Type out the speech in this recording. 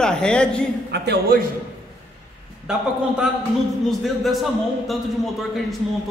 Red. Até hoje, dá pra contar nos dedos dessa mão o tanto de motor que a gente montou.